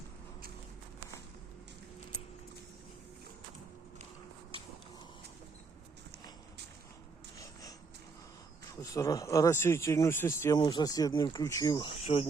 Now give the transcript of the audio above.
Щось оросительну систему сусід не включив сьогодні.